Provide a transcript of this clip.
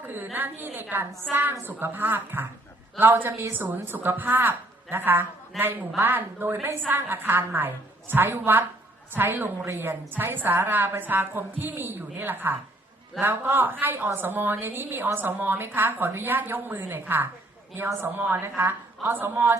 คือหน้าที่ในการสร้างสุขภาพค่ะ เราจะมีศูนย์สุขภาพนะคะ ในหมู่บ้านโดยไม่สร้างอาคารใหม่ ใช้วัด ใช้โรงเรียน ใช้ศาลาประชาคมที่มีอยู่นี่แหละค่ะ แล้วก็ให้อสมในนี้มีอสมไหมคะ ขออนุญาตยกมือหน่อยค่ะ มีอสมนะคะ อสม.